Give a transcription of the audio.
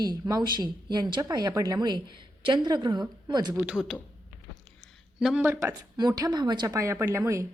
मावशी यांच्या पाया पडल्यामुळे चंद्रग्रह मजबूत होतो. नंबर 5, मोठ्या भावाच्या पाया पडल्यामुळे.